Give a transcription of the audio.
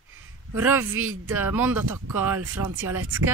Rövid mondatokkal francia lecke.